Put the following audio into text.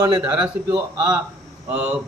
અને ધારાસભ્યો આ.